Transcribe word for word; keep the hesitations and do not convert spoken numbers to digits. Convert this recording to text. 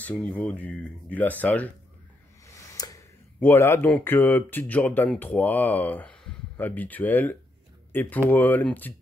C'est au niveau du, du laçage. Voilà, donc euh, petite Jordan trois euh, habituelle. Et pour euh, une petite